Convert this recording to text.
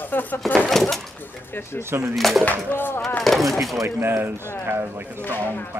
Some of the people like Mez have like a strong.